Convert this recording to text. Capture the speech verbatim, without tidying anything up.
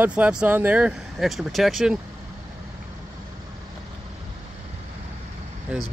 Mud flaps on there, extra protection, as